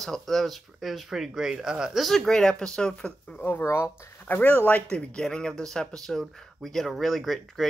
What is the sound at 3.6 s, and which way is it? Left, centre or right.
Speech, left.